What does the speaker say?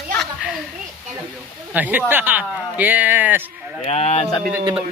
Yes. Yan, sabi di ba,